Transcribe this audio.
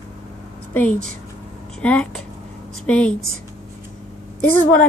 Spades. Jack. Spades. This is what I